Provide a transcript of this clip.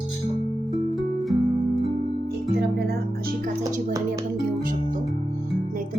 एकतर आपल्याला अशी काचाची बरणी आपण घेऊ शकतो, नाहीतर.